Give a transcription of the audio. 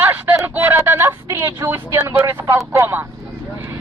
Граждан города на встречу у стен горисполкома.